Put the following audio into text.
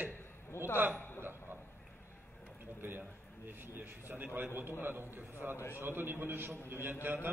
Montaf. Oula, pardon. Trompé, hein. Les filles, je suis cerné par les Bretons là, donc il faut faire attention. Anthony Bonnechon qui nous vient de Quintin.